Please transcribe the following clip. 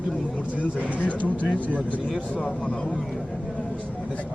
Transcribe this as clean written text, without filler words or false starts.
మూడు seasons. 2, 3. 3 years మనం.